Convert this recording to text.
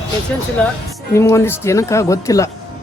Patience ಇಲ್ಲ. ನಿಮ್ಗೊಂದಿಷ್ಟು ಜನಕ್ಕೆ ಗೊತ್ತಿಲ್ಲ.